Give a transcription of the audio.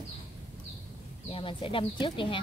Giờ mình sẽ đâm trước đi ha.